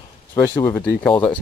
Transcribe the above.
Especially with the decals that it's